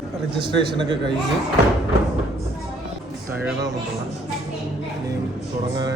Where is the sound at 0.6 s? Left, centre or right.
Centre.